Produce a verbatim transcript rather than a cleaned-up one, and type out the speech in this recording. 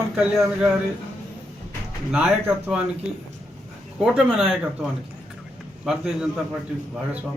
కళ్యాణ్ గారి నాయకత్వానికి, కూటమి నాయకత్వానికి భారతీయ జనతా పార్టీ భాగస్వామి.